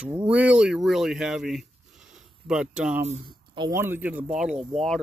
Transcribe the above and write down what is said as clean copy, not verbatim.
Really, really heavy. But I wanted to get a bottle of water.